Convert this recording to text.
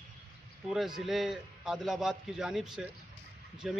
पूरे ज़िले आदिलाबाद की जानिब से।